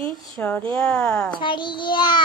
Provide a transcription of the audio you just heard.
সরেয়া। সরিয়া।